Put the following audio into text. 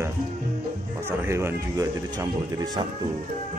Pasar hewan juga, jadi campur jadi satu.